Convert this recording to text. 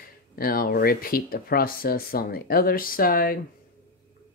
Now I'll repeat the process on the other side.